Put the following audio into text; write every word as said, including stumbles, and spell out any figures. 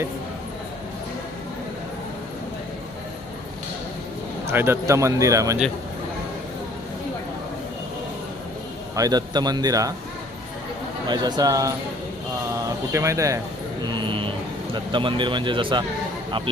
हय दत्त मंदिर आहे, म्हणजे हय दत्त मंदिर हा. म्हणजे जसा अं, कुठे माहीत आहे, हम्म, दत्त मंदिर म्हणजे जसा आपल्या.